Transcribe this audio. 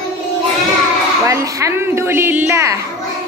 والحمد لله.